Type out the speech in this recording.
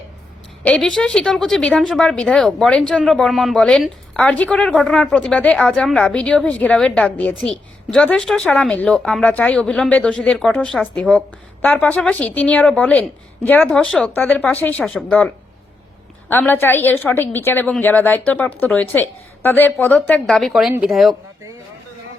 এই বিষয়ে শীতলকুচি বিধানসভার বিধায়ক বরেনচন্দ্র বর্মন বলেন, আরজিকরের ঘটনার প্রতিবাদে আজ আমরা বিডিও অফিস ঘেরাওয়ের ডাক দিয়েছি। যথেষ্ট সাড়া মিলল। আমরা চাই অবিলম্বে দোষীদের কঠোর শাস্তি হোক। তার পাশাপাশি তিনি আরও বলেন, যারা ধর্ষক তাদের পাশেই শাসক দল। আমরা চাই এর সঠিক বিচার এবং যারা দায়িত্বপ্রাপ্ত রয়েছে তাদের পদত্যাগ দাবি করেন বিধায়ক।